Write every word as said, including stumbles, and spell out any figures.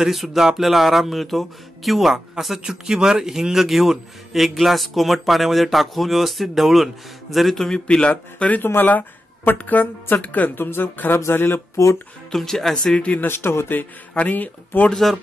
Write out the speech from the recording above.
तरी सुद्धा आपल्याला आराम मिळतो. किंवा असं चुटकीभर हिंग घेऊन एक ग्लास कोमट पाण्यामध्ये टाकून व्यवस्थित ढवळून जरी तुम्ही पिलात तरी तुम्हाला पटकन चटकन तुमचं खराब झालेलं पोट, तुमची ॲसिडिटी नष्ट होते. आणि पोट जर